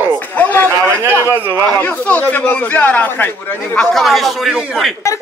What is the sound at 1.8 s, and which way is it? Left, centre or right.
A man's voice, left.